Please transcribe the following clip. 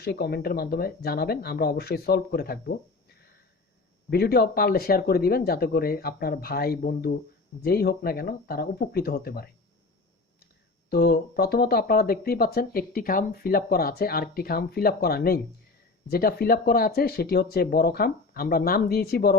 কমেন্টের মাধ্যমে জানাবেন, আমরা অবশ্যই সলভ করে থাকব। ভিডিওটি পারলে শেয়ার করে দিবেন, যাতে করে আপনার ভাই বন্ধু যেই হোক না কেন তারা উপকৃত হতে পারে। তো প্রথমত আপনারা দেখতেই পাচ্ছেন একটি খাম ফিল আপ করা আছে, আরেকটি খাম ফিল আপ করা নেই। যেটা ফিল আপ করা আছে সেটি হচ্ছে বড় খাম, আমরা নাম দিয়েছি বড়।